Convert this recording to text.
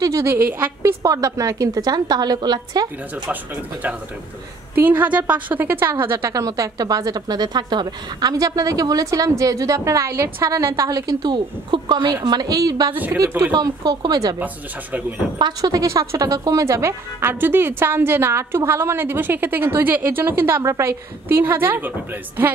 যদি এই এক পিস পর্দা আপনারা কিনতে চান তাহলে লাগছে 3500 টাকা থেকে 4000 টাকার ভিতরে। 3500 থেকে 4000 টাকার মতো একটা বাজেট আপনাদের থাকতে হবে। আমি যে আপনাদেরকে বলেছিলাম যে যদি আপনারা আইলেট ছাড়া নেন তাহলে কিন্তু খুব কমে, মানে এই বাজেট থেকে একটু কমে যাবে, 500 থেকে 700 টাকা কমে যাবে, 500 থেকে 700 টাকা কমে যাবে। আর যদি চান যে না একটু ভালো মানে দিব, সেক্ষেত্রে কিন্তু ওই যে এর জন্য কিন্তু আমরা প্রায় 3000, হ্যাঁ।